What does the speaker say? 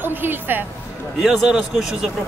Um Hilfe. І я зараз хочу запропонувати.